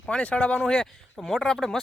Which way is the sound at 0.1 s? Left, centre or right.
Centre.